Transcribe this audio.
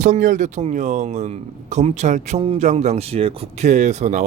윤석열 대통령은 검찰총장 당시에 국회에서 나와.